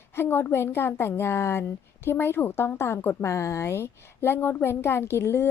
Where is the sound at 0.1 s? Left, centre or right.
Left.